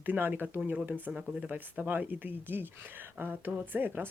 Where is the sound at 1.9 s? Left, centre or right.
Right.